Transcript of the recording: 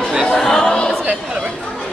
It's okay, whatever.